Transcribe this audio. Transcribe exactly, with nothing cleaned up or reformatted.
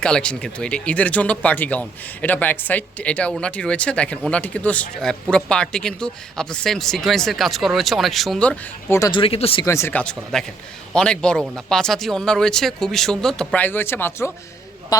Collection কিন্তু এটা ঈদের জন্য পার্টি গাউন। এটা ব্যাক সাইড, এটা ওনাটি রয়েছে। দেখেন ওনাটি কিন্তু আহ, পুরো পার্টি কিন্তু আপনার সেম সিকোয়েন্সের কাজ করা রয়েছে, অনেক সুন্দর। পুরোটা জুড়ে কিন্তু সিকোয়েন্সের কাজ করা। দেখেন অনেক বড় ওনা, পাঁচ হাতি ওড়না রয়েছে, খুবই সুন্দর। তো প্রাইস রয়েছে মাত্র।